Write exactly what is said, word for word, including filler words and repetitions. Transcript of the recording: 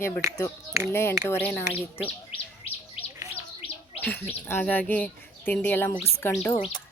ಬಿಡ್ತು. ಇಲ್ಲೇ ಎಂಟೂವರೆ ಆಗಿತ್ತು. ಹಾಗಾಗಿ ತಿಂಡಿ ಎಲ್ಲ ಮುಗಿಸ್ಕೊಂಡು.